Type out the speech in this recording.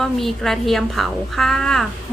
มีกระเทียมเผาค่ะ